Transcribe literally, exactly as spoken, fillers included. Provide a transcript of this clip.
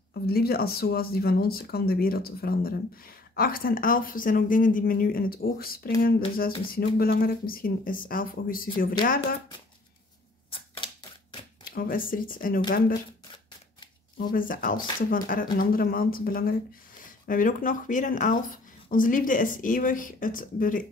Of de liefde als zoals die van ons kan de wereld veranderen. acht en elf zijn ook dingen die me nu in het oog springen. Dus dat is misschien ook belangrijk. Misschien is elf augustus jouw verjaardag. Of is er iets in november? Of is de elfste van een andere maand belangrijk? We hebben ook nog weer een elf. Onze liefde is eeuwig. Het